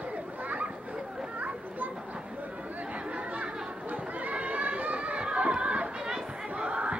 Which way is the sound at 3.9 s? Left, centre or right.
Right.